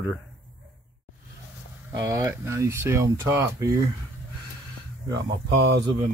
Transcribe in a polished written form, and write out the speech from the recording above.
Alright, now you see on top here, got my positive and